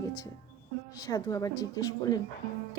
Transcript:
গেছে। সাধু আবার জিজ্ঞেস করলেন,